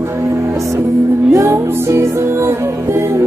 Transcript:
And I know she's the one.